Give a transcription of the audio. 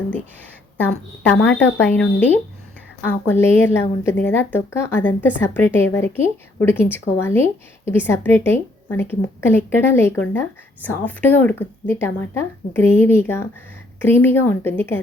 టమాటా పైనుండి ఒక లేయర్ లాగా ఉంటుంది కదా తొక్క, అదంతా సపరేట్ అయ్యే వరకు ఉడికించుకోవాలి. ఇవి సపరేట్ అయ్యి మనకి ముక్కలు ఎక్కడా లేకుండా సాఫ్ట్గా ఉడుకుతుంది టమాటా, గ్రేవీగా క్రీమీగా ఉంటుంది.